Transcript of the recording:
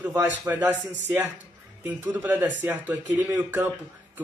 Do Vasco vai dar sim certo, tem tudo para dar certo. Aquele meio campo que